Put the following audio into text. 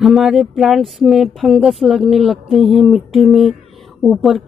हमारे प्लांट्स में फंगस लगने लगते हैं, मिट्टी में ऊपर।